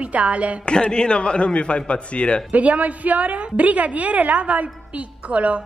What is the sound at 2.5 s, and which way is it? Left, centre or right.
A woman's voice, right.